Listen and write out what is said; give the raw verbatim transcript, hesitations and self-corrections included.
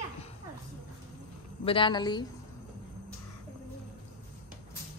Banana leaf.